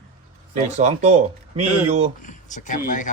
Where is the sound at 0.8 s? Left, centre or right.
Right.